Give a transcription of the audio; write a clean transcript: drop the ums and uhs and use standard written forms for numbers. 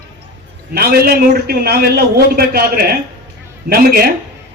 ನಾವೆಲ್ಲ ನೋಡಿರ್ತೀವಿ, ನಾವೆಲ್ಲ ಓದ್ಬೇಕಾದ್ರೆ ನಮಗೆ.